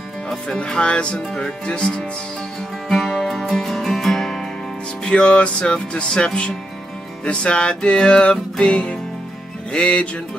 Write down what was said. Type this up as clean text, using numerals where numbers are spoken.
Off in Heisenberg distance. It's pure self-deception, this idea of being an agent.